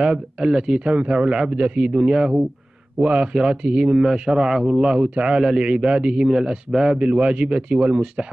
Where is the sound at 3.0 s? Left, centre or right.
Right.